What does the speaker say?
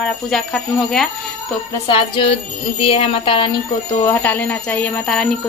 हमारा पूजा खत्म हो गया, तो प्रसाद जो दिए हैं माता रानी को तो हटा लेना चाहिए। माता रानी को।